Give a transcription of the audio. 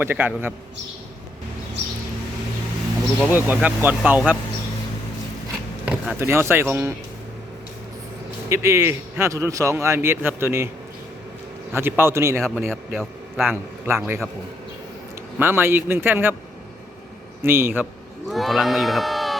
บรรยากาศก่อนครับ เอามาดู power ก่อนครับ ก่อนเป่าครับ ตัวนี้เขาใส่ของ FA 5002 RMS ครับตัวนี้ เอาที่เป้าตัวนี้นะครับวันนี้ครับเดี๋ยวล่างล่างเลยครับผม มาใหม่อีกหนึ่งแท่นครับ นี่ครับพลังมาอีกแล้วครับ